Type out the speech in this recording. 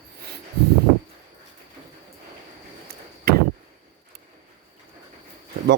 Bŏk.